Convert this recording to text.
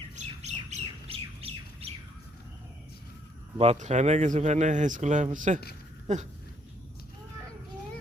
ভাত খায় না, কিছু খায় না, স্কুলে পড়ছে।